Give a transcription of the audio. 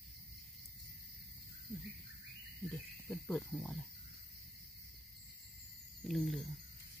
นี่เด้ เพิ่นเปิดหัวเลย เหลืองๆ